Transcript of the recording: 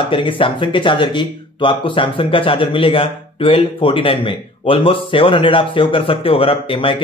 बात करेंगे सैमसंग के चार्जर की, तो आपको सैमसंग का चार्जर मिलेगा 1249 में। ऑलमोस्ट 700 आप सेव कर सकते हो अगर आप MI के।